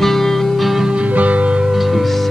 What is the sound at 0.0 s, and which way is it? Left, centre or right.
Music, centre.